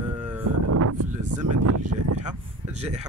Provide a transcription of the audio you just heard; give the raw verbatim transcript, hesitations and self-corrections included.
في الزمن ديال الجائحة، الجائحة.